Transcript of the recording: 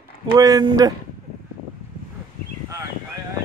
Wind.